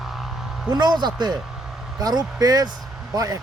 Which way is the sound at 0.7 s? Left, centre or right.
Right.